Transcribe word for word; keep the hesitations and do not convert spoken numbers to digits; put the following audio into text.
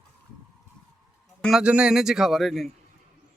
আপনার জন্য এনেছি খাবার, এই নিন।